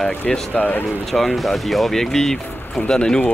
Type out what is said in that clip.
Er Guess, der er Louis Vuitton, der er Dior. Vi er ikke lige kommet derned endnu.